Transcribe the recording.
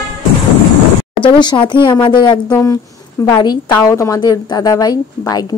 বাজারের সাথেই আমাদের একদম বাড়ি, তাও তোমাদের দাদাভাই বাইক।